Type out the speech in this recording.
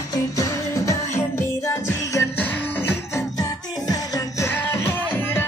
डरता है मेरा जिया, तू ही बता दे जरा क्या है।